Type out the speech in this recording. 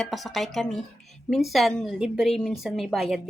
Pasakay kami. Minsan libre, minsan may bayad.